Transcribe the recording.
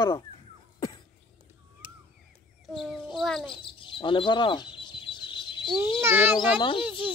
ওয়ানে। ওয়ানে পড়ো? তুমি রোজা না?